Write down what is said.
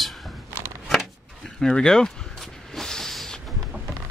There we go.